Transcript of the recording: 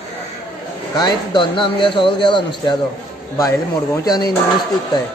कांयच धंदो आमगे सगलो गेला नुस्त्याचो. भायले मडगांवच्यान नुस्तें विकताय.